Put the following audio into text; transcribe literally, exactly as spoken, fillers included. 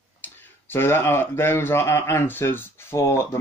So that are, those are our answers for the